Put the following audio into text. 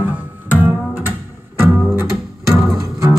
(no speech)